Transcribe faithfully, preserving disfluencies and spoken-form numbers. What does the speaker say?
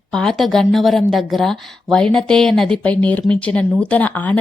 పాత గన్నవరం దగ్గర వైనతేయ నదిపై నిర్మించిన నూతన ఆన.